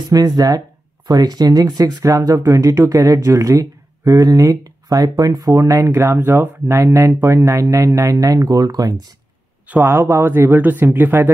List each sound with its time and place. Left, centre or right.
0.1 s speech: right
9.7 s speech: right